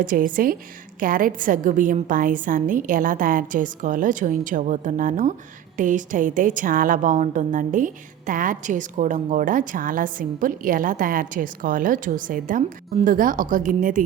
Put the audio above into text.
చేసే క్యారెట్ సగ్గుబియ్యం పాయసాన్ని ఎలా తయారు చేసుకోవాలో చూపించబోతున్నాను. టేస్ట్ అయితే చాలా బాగుంటుందండి. తయారు చేసుకోవడం కూడా చాలా సింపుల్. ఎలా తయారు చేసుకోవాలో చూసేద్దాం. ముందుగా ఒక గిన్నె.